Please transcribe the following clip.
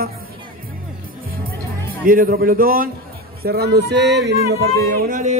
Viene otro pelotón, cerrándose, viene una parte de diagonales.